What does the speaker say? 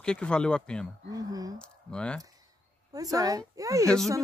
Por que que valeu a pena? Não é? Pois é. E é isso.